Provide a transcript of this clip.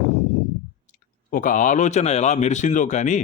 ఒక ఆలోచన ఎలా మెరిసిందో కానీ.